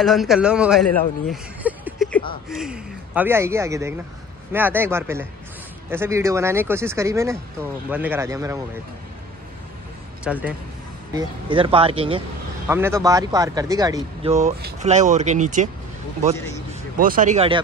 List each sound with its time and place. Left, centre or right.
0.0 s speech: centre
10.2 s speech: centre
11.1 s speech: centre
17.0 s speech: right